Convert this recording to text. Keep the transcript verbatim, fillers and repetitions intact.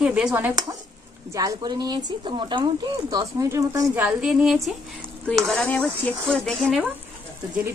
বেশ অনেকক্ষণ জাল করে নিয়েছি, তো মোটামুটি দশ মিনিটের মতো আমি জাল দিয়ে নিয়েছি। তো এবার আমি একবার চেক করে দেখে নেব। তো জেলি।